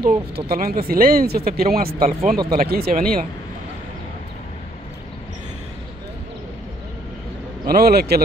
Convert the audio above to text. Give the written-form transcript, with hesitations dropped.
Totalmente silencio, este tirón hasta el fondo, hasta la 15 Avenida. Bueno, que